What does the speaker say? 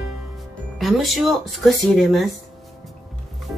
ラム酒を少し入れます。